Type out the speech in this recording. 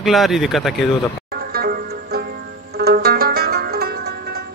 لارې د کته کېدو.